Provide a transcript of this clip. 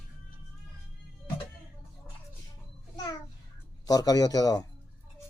তরকারি হতে দাও।